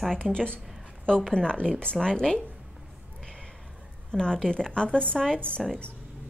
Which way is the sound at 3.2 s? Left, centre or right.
Centre.